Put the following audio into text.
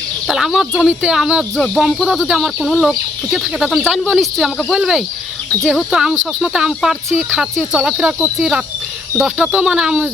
তাহলে আমার জমিতে আমার বমপুরা যদি আমার কোনো লোক পুঁতে থাকে তাহলে আমি জানবো নিশ্চয়ই, আমাকে বলবে। যেহেতু আম সবসময় আম পাড়ছি, খাচ্ছি, চলাফেরা করছি, রাত 10টা তো মানে আম।